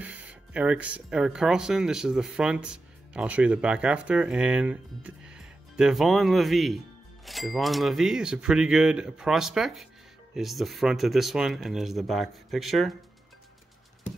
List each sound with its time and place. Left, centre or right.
0.0 s speech: centre